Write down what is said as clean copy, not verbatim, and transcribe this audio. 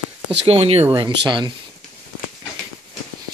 Let's go in your room, son.